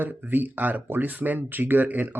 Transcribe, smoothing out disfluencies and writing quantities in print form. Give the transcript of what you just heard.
We are policemen Jigar and.